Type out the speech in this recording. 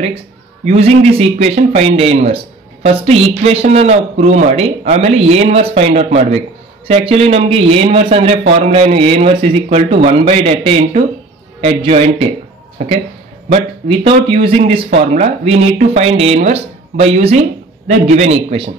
Using this equation find A inverse. First equation ನಾವು prove ಮಾಡಿ ಆಮೇಲೆ A inverse find out ಮಾಡಬೇಕು. So actually ನಮಗೆ A inverse ಅಂದ್ರೆ formula ಏನು? A inverse is equal to 1 by det A into adjoint A. Okay, but without using this formula we need to find A inverse by using the given equation.